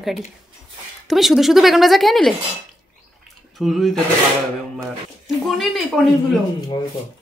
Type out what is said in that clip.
তুমি শুধু শুধু বেগুন ভাজা খেয়ে নিলে? শুধুই খেতে ভালো লাগে বেগুন ভাজা। গুনি নেই পনিরগুলো।